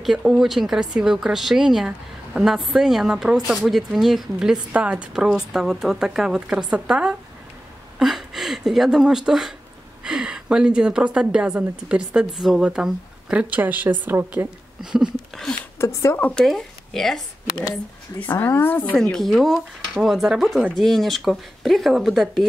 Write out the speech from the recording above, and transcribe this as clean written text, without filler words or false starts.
Такие очень красивые украшения. На сцене она просто будет в них блистать. Просто вот такая вот красота. Я думаю, что Валентина просто обязана теперь стать золотом в кратчайшие сроки. Тут все окей? Yes. Yes. Thank you. Вот, заработала денежку, приехала в Будапешт.